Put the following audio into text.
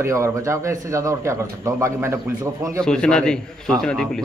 अगर बचाव का इससे ज़्यादा और क्या कर सकता हूँ। बाकी मैंने पुलिस को फ़ोन किया, सूचना दी पुलिस।